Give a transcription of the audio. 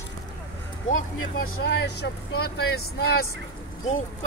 Бог не бажає, щоб хтось із нас був.